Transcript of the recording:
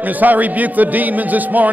I rebuke the demons this morning.